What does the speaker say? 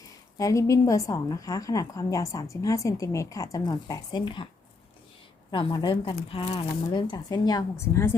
และริบบิ้นเบอร์ 2 นะคะ ขนาดความยาว 35 เซนติเมตรค่ะจำนวน 8 เส้นค่ะ เรามาเริ่มกันค่ะ เรามาเริ่มจากเส้นยาว 65 เซ